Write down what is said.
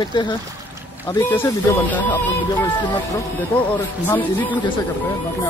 देखते हैं अभी कैसे वीडियो बनता है। आप लोग वीडियो को स्किप मत करो, देखो, और हम एडिटिंग कैसे करते हैं बाद में।